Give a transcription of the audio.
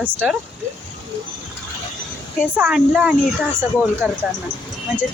Cluster. हे सांडलं आणि इथं असं गोल करताना म्हणजे.